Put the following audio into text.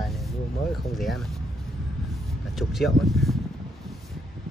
Này mua mới không rẻ này, là chục triệu ấy.